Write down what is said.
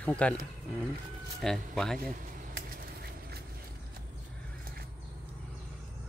Không cần. Ừ. Quá chứ.